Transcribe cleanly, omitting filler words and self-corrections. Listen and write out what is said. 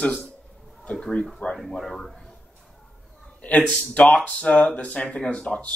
This is the Greek writing, whatever. It's doxa, the same thing as